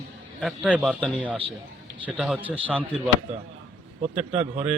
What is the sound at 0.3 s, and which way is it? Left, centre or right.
A man's voice, centre.